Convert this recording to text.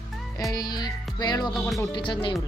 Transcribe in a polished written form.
ഈ പേളുമൊക്കെ കൊണ്ട് ഒട്ടിച്ചെന്നേ ഉള്ളൂ.